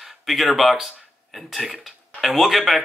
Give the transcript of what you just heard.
Beginner box and ticket. And we'll get back